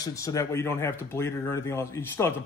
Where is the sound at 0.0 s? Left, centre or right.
Centre.